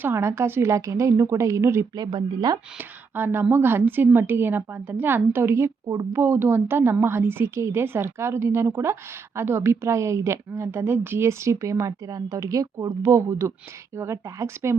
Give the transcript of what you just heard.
So ಹಣಕಾಸು ಇಲಾಖೆಯಿಂದ ಇನ್ನೂ ಕೂಡ ಏನೂ ರಿಪ್ಲೈ ಬಂದಿಲ್ಲ. ನಮಗೆ ಅನ್ಸಿದ ಮಟ್ಟಿಗೆ ಏನಪ್ಪ ಅಂತಂದರೆ ಅಂಥವರಿಗೆ ಕೊಡ್ಬೋದು ಅಂತ ನಮ್ಮ ಅನಿಸಿಕೆ ಇದೆ. ಸರ್ಕಾರದಿಂದನೂ ಕೂಡ ಅದು ಅಭಿಪ್ರಾಯ ಇದೆ. ಅಂತಂದರೆ GST pay ಮಾಡ್ತೀರಾ ಅಂಥವರಿಗೆ ಕೊಡಬಹುದು. ಇವಾಗ ಟ್ಯಾಕ್ಸ್ ಪೇ.